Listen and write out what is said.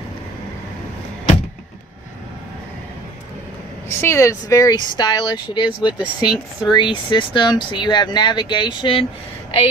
You see that it's very stylish. It is with the Sync 3 system, so you have navigation, A